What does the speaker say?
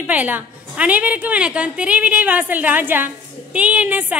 பயிலாம். அனைவருக்கும் வணக்கம். திருவிடை வாசல் ராஜா TNS.